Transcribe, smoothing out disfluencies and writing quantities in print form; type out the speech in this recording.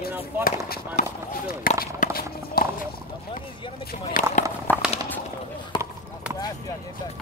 You know, fuck it. It's my responsibility. The money, you gotta make the money. That's why I get back.